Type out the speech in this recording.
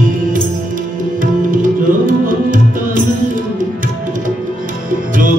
جو۔